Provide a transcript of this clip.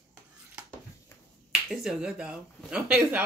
It's still good though. Okay, so.